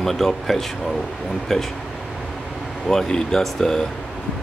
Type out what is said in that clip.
Amador patch or one patch while he does the.